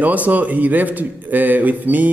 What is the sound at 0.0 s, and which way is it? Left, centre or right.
A man's voice, right.